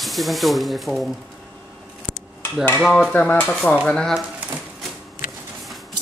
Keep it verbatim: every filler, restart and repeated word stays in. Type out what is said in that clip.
ที่บรรจุอยู่ในโฟม เดี๋ยวเราจะมาประกอบกันนะครับ